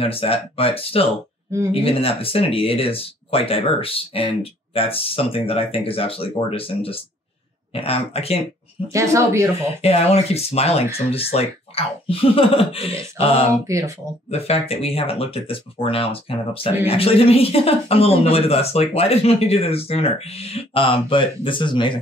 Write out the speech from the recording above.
Notice that, but still, even in that vicinity, it is quite diverse. And that's something that I think is absolutely gorgeous. And just, I can't. Yeah, it's all beautiful. Yeah, I want to keep smiling because I'm just like, wow. It is all beautiful. The fact that we haven't looked at this before now is kind of upsetting, actually, to me. I'm a little annoyed with us. Like, why didn't we do this sooner? But this is amazing.